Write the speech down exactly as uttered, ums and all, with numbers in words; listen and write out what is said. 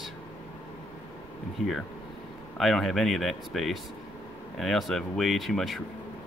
In here. I don't have any of that space, and I also have way too much.